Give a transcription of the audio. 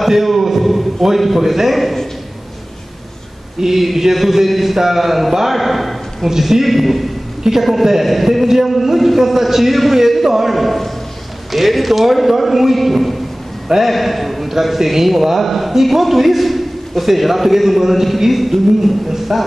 Mateus 8, por exemplo, e Jesus ele está no barco com os discípulos. O que que acontece? Ele teve um dia muito cansativo e ele dorme. Ele dorme, dorme muito, né? Um travesseirinho lá. Enquanto isso, ou seja, a natureza humana de Cristo dormindo, cansado.